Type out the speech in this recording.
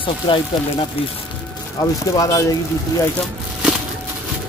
Subscribe कर लेना please. अब इसके बाद आ जाएगी दूसरी आइटम।